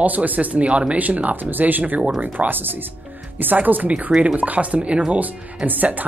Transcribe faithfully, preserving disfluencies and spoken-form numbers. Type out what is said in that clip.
Also assist in the automation and optimization of your ordering processes. These cycles can be created with custom intervals and set times.